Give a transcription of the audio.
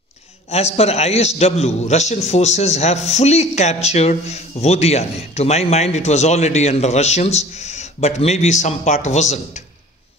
As per ISW, Russian forces have fully captured Vodiane. To my mind, it was already under Russians, but maybe some part wasn't.